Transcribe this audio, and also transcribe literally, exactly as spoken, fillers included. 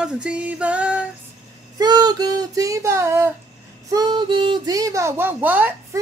And divas, Frugal Diva, Frugal Diva, what, what?